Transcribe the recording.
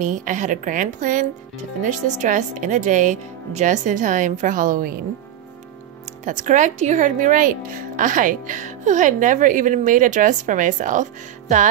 I had a grand plan to finish this dress in a day just in time for Halloween. That's correct, you heard me right. I, who had never even made a dress for myself, thought